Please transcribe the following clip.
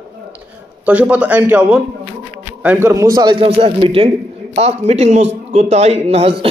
تۄہہِ چھو پتہ أمۍ کیٛاہ ووٚن؟ أمۍ کٔر موسیٰ علیہ السلام سۭتۍ اکھ میٖٹِنٛگ۔ اکھ میٖٹِنٛگ منٛز گوٚو طے، نہ حظ۔